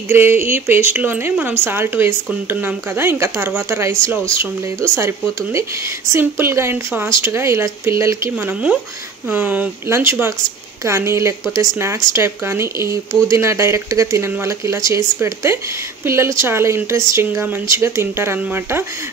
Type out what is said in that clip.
ఈ పేస్ట్లోనే మనం సాల్ట్ వేసుకుంటున్నాం కదా, ఇంకా తర్వాత రైస్లో అవసరం లేదు, సరిపోతుంది. సింపుల్గా అండ్ ఫాస్ట్గా ఇలా పిల్లలకి మనము లంచ్ బాక్స్ కానీ లేకపోతే స్నాక్స్ టైప్ కానీ ఈ పుదీనా డైరెక్ట్గా తినని వాళ్ళకి ఇలా చేసి పెడితే పిల్లలు చాలా ఇంట్రెస్టింగ్గా మంచిగా తింటారనమాట.